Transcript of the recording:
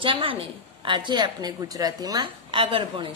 મજામાં ને? આજે આપણે ગુજરાતીમાં આગળ ભણીશું.